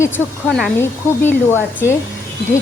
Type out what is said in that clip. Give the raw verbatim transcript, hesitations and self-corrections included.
কিছুক্ষণ আমি খুবই লো আঁচে।